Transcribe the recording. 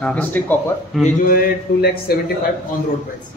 Mystic copper. ये जो है 2 lakh 75 on road price.